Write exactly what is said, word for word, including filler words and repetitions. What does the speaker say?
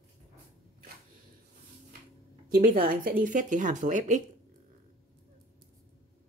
Thì bây giờ anh sẽ đi xét cái hàm số fx.